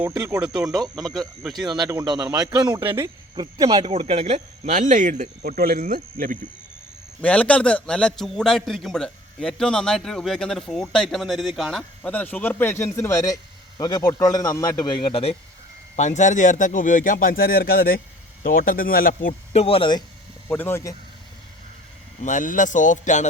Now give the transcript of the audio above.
റൂട്ടിൽ കൊടുത്തുകൊണ്ടോ നമുക്ക് കൃഷി നന്നായിട്ട് കൊണ്ടുപോകുന്നതാണ്. മൈക്രോ ന്യൂട്രിയൻറ്റ് കൃത്യമായിട്ട് കൊടുക്കുകയാണെങ്കിൽ നല്ല ഈൽഡ് പൊട്ടുവെള്ളരിയിൽ നിന്ന് ലഭിക്കും. വേനൽക്കാലത്ത് നല്ല ചൂടായിട്ടിരിക്കുമ്പോൾ ഏറ്റവും നന്നായിട്ട് ഉപയോഗിക്കുന്ന ഒരു ഫ്രൂട്ട് ഐറ്റം എന്ന രീതിയിൽ കാണാം. മാത്രമല്ല ഷുഗർ പേഷ്യൻസിന് വരെ നമുക്ക് പൊട്ടുവെള്ളരി നന്നായിട്ട് ഉപയോഗിക്കാം കേട്ടോ. അതെ, പഞ്ചസാര ചേർത്തൊക്കെ ഉപയോഗിക്കാം. പഞ്ചസാര ചേർക്കാതെ അതെ തോട്ടത്തിൽ നിന്ന് നല്ല പുട്ട് പോലെ അതെ പൊടി നോക്കിയേ, നല്ല സോഫ്റ്റാണ്.